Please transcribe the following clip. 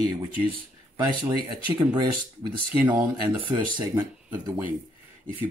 Here, which is basically a chicken breast with the skin on and the first segment of the wing. If you